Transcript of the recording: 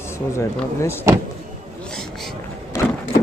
Созай бад нест.